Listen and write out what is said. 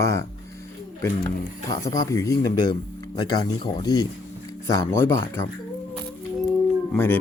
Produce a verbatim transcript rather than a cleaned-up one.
ว่า เป็นพระสภาพผิวหิ้งเดิมๆรายการนี้ขอที่ สามร้อย บาทครับ ไม่ได้